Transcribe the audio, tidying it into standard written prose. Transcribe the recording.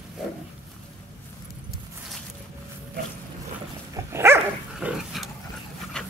(no speech)